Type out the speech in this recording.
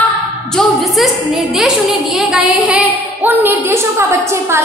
जो विशिष्ट निर्देश उन्हें दिए गए हैं उन निर्देशों का बच्चे पालन।